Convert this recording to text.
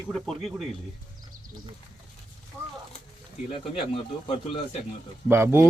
कुठे पोरगी कुठे गेली? तिला कमी हाक मारतो, परतूला जास्त हाक मारतो. बाबू.